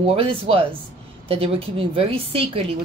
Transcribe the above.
Whoever this was that they were keeping very secretly.